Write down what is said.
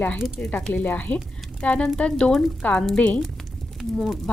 आहे ते टाकलेले आहे. त्यानंतर 2 कांदे.